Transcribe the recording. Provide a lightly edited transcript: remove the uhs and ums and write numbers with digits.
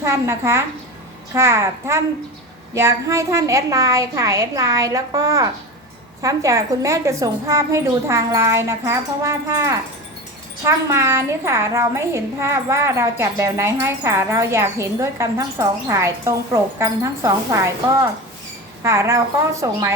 ท่านนะคะ ค่ะท่านอยากให้ท่าน add ไลน์ค่ะ add ไลน์แล้วก็ ท่านจะคุณแม่จะส่งภาพให้ดูทางไลน์นะคะ เพราะว่าถ้า ช่างมานี่ค่ะ เราไม่เห็นภาพว่าเราจัดแบบไหนให้ค่ะ เราอยากเห็นด้วยกันทั้งสองฝ่ายตรงปกกันทั้งสองฝ่ายก็ ค่ะ เราก็ส่งหมาย